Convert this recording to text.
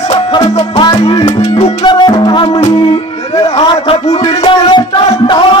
सफर दोफारी तू करे कामनी, हाथ फूट जाए टाटा।